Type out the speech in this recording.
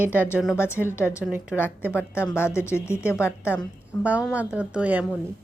মেয়েটার জন্য বা ছেলেটার জন্য একটু রাখতে পারতাম বা ওদের যদি দিতে পারতাম। বাবা মা তো এমনই।